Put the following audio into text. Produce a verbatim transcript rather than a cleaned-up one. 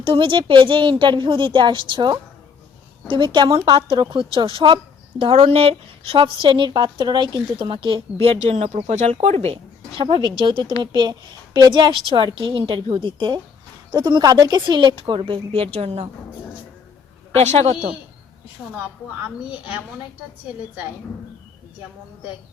তুমি যে পেজে ইন্টারভিউ দিতে আসছো, তুমি কেমন পাত্র খুঁজছো? সব ধরনের সব শ্রেণীর পাত্ররাই কিন্তু তোমাকে বিয়ের জন্য প্রপোজাল করবে, স্বাভাবিক, যেহেতু তুমি পে পেজে আসছো আর কি ইন্টারভিউ দিতে। তো তুমি কাদেরকে সিলেক্ট করবে বিয়ের জন্য পেশাগত? আমি- শোনো আপু, আমি এমন একটা ছেলে চাই যেমন।